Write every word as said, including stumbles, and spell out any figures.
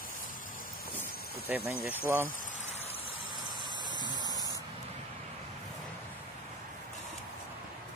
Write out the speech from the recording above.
Tutaj będzie szło.